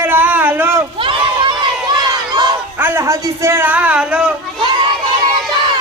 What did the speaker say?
আলো, আল হাদিসের আলো।